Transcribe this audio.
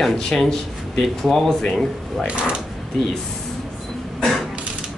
Can change the clothing like this.